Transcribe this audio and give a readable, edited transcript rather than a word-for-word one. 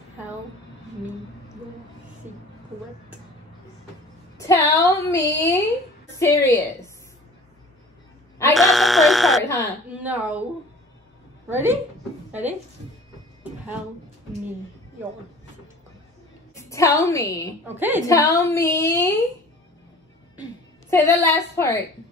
Tell me your secret. Tell me. Serious. I got the first part, huh? No. Ready? Ready? Tell me your secret. Tell me. Okay. Tell me. Say the last part.